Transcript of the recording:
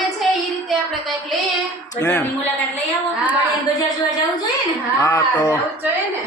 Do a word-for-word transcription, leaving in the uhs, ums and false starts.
છે એ રીતે આપણે કંઈક લઈએ. બજારની મુલાકાત લઈ આવો. હા. ખંભાળિયાની બજાર જોવા જવું જોઈએ ને. હા, તો. જવું જ જોઈએ ને.